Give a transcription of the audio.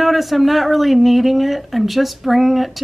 Notice I'm not really kneading it, I'm just bringing it to